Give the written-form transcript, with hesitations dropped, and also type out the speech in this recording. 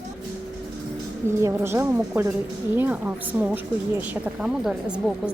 Є в рожевому кольорі і в смужку є ще така модель збоку.